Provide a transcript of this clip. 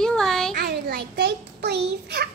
You like? I would like grape, please.